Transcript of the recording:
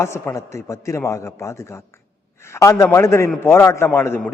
காசு பணத்தை பத்திரமாக பாதுகாக்க அந்த மனிதனின் போராட்டமானது.